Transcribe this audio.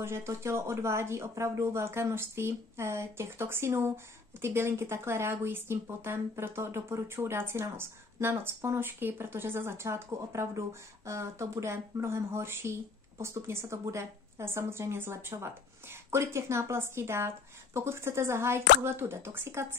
Že to tělo odvádí opravdu velké množství těch toxinů, ty bylinky takhle reagují s tím potem, proto doporučuji dát si na noc ponožky, protože za začátku opravdu to bude mnohem horší, postupně se to bude samozřejmě zlepšovat. Kolik těch náplastí dát? Pokud chcete zahájit tuhletu detoxikaci,